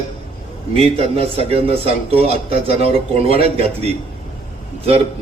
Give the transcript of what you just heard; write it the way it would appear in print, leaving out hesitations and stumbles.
मी त्यांना सगळ्यांना सांगतो, आत्ता जनावरं कोंडवाड्यात घातली जर.